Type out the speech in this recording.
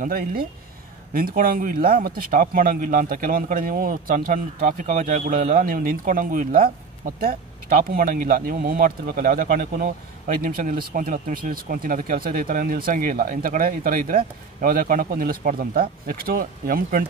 ಅಂದರೆ ಇಲ್ಲಿ ನಿಂತ್ಕೊಳಂಗೂ ಇಲ್ಲ ಮತ್ತು ಸ್ಟಾಪ್ ಮಾಡೋಂಗೂ ಇಲ್ಲ ಅಂತ. ಕೆಲವೊಂದು ಕಡೆ ನೀವು ಸಣ್ಣ ಸಣ್ಣ ಟ್ರಾಫಿಕ್ ಆಗೋ ಜಾಗಗಳೆಲ್ಲ ನೀವು ನಿಂತ್ಕೊಳಂಗೂ ಇಲ್ಲ ಮತ್ತು ಸ್ಟಾಪು ಮಾಡೋಂಗಿಲ್ಲ. ನೀವು ಮೂವ್ ಮಾಡ್ತಿರ್ಬೇಕಲ್ಲ, ಯಾವುದೇ ಕಾರಣಕ್ಕೂ 5 ನಿಮಿಷ ನಿಲ್ಲಿಸ್ಕೊತೀನಿ, 10 ನಿಮಿಷ ನಿಲ್ಲಿಸ್ಕೊತೀನಿ, ಅದಕ್ಕೆ ಕೆಲಸ ಇದೆ, ಈ ಥರ ನಿಲ್ಸಂಗೇ ಇಲ್ಲ. ಇಂಥ ಕಡೆ ಈ ಥರ ಇದ್ದರೆ ಯಾವುದೇ ಕಾರಣಕ್ಕೂ ನಿಲ್ಲಿಸ್ಬಾರ್ದು ಅಂತ. Next M20.